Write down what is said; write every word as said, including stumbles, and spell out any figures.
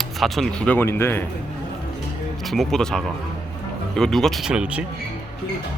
사천구백 원인데 주먹보다 작아. 이거 누가 추천해줬지?